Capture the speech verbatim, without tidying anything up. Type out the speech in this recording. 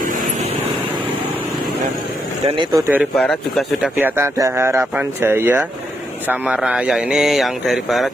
Nah, dan itu dari barat juga sudah kelihatan ada Harapan Jaya sama Raya. Ini yang dari barat.